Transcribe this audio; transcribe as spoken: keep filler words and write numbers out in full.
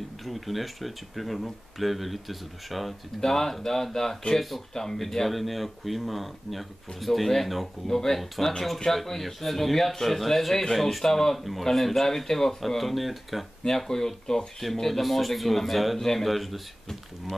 Другото нещо е, че примерно плевелите задушават и така нататък. Да, да, да, Тоест, четох там, видях. Едва ли не, ако има някакво растение Добре, добре. наоколо, около това Значи очаквай, нещо, което ние посадим, след обяд ще това значи, че слезе и ще остават нищо не може да се случи. календарите в А то не е така. някой от офисите, да Те могат да могат да ги съществуват заедно, намерят, вземете. даже да си подпомагат.